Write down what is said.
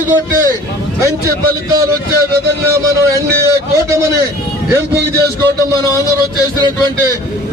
కొట్టి మంచి ఫలితాలు వచ్చే విధంగా మనం ఎన్డీఏ కూటమిని ఎంపిక చేసుకోవటం మనం అందరూ చేసినటువంటి.